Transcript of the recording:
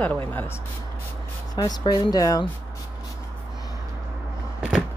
That away, Mattis. So I spray them down.